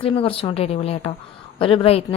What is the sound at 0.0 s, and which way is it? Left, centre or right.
A woman's voice, left.